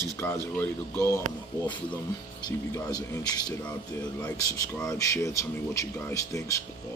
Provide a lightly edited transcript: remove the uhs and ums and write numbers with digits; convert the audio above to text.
These guys are ready to go. I'm gonna offer them. See if you guys are interested out there. Like, subscribe, share. Tell me what you guys think.